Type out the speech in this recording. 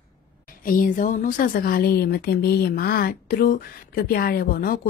အရင်ဆုံးနှုတ်ဆက်စကားလေးတွေမသင်ပေးခင်မှာသူတို့ပြောပြရဲပေါ့နော်။